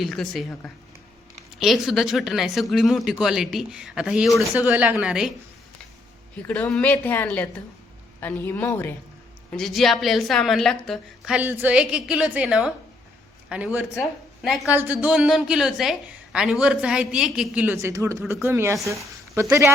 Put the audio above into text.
कसं आहे हा का, एक सुद्धा छोटं नाही, सगळी मोठी क्वालिटी. आता हे एवढं सगळं लागणार आहे. इकडं मेथ्या आणल्यात आणि ही मोहऱ्या, म्हणजे जे आपल्याला सामान लागतं. खालचं एक एक किलोच आहे ना हो? आणि वरचं नाही, खालचं 2-2 किलोचं आहे आणि वरचं आहे ती एक एक किलोचं आहे, थोडं थोडं कमी असं, पण तरी.